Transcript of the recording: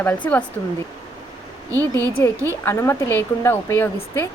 వస్తుంది. ఈ డీజేకి అనుమతి లేకుండా ఉపయోగిస్తే.